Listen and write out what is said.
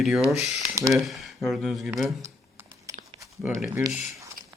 Geliyor ve gördüğünüz gibi böyle bir